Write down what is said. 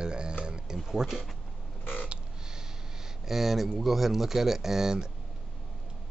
And import it. And we'll go ahead and look at it, and